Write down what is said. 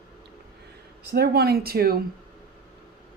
So they're wanting to